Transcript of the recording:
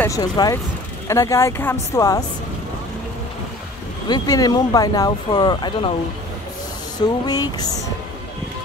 Sessions, right? And a guy comes to us. We've been in Mumbai now for, I don't know, 2 weeks.